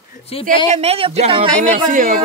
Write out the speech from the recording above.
Sí, si es que medio pican. Ya, me así.